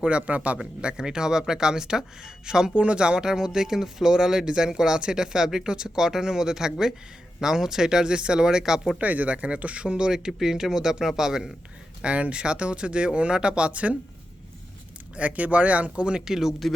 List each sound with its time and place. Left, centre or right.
0.0 s speech: right
0.8 s speech: right
2.7 s speech: right
9.0 s speech: right
10.1 s speech: centre
12.0 s speech: right
15.1 s speech: right; by 16.6 s centre